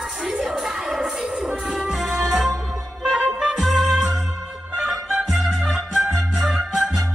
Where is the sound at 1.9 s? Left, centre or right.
Centre.